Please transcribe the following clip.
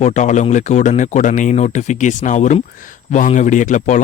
போட்டாலும் உங்களுக்கு உடனுக்குடனே நோட்டிஃபிகேஷனாக வரும். வாங்க வீடியோக்குள்ள போகலாம்.